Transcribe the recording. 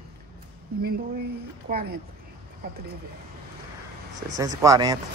Diminui 40, a bateria velha. 640.